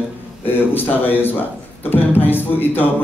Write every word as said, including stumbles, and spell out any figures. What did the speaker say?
Ustawa jest zła. To powiem Państwu i to.